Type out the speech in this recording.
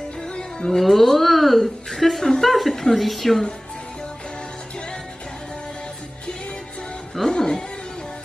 Oh, très sympa cette transition. Oh.